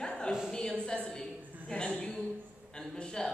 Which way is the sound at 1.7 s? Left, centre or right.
Left.